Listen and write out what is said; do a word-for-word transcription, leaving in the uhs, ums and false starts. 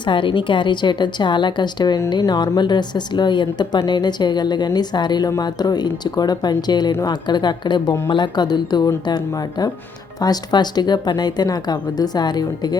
శారీని క్యారీ చేయటం చాలా కష్టమండి. నార్మల్ డ్రెస్సెస్లో ఎంత పనైనా చేయగలను కానీ శారీలో మాత్రం ఇంచు కూడా పని చేయలేను. అక్కడికక్కడే బొమ్మలా కదులుతూ ఉంటాను అనమాట. ఫాస్ట్ ఫాస్ట్గా పని అయితే నాకు అవ్వదు శారీ ఉంటే.